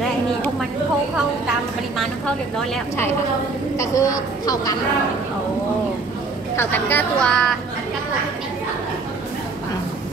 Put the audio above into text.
และไอ้นี่ของมันเขาตามปริมาณของเขาเรียบร้อยแล้ว ใช่ค่ะ ก็คือเท่ากัน โอ้ เท่ากันก็ตัว พุดดิ้ง